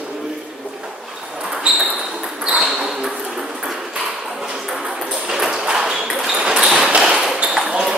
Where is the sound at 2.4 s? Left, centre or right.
Right.